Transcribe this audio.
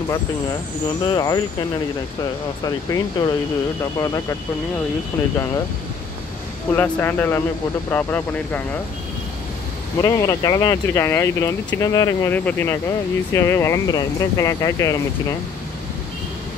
பார்த்துங்க, இது வந்து ஆயில் can நினைக்கிறேன். சாரி, பெயிண்ட்டோட இது டப்பா தான் கட் பண்ணி அதை யூஸ் பண்ணியிருக்காங்க. ஃபுல்லாக சேண்ட் எல்லாமே போட்டு ப்ராப்பராக பண்ணியிருக்காங்க. முருங்கை மரம் கிளை தான் வச்சுருக்காங்க. இதில் வந்து சின்னதாக இருக்கும் போதே பார்த்தீங்கன்னாக்கா ஈஸியாகவே வளர்ந்துடும். முருங்கைக்காய்லாம் காய்க்க ஆரம்பிச்சிடும்.